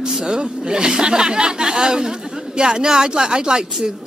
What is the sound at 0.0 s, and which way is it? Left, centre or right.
Speech, right.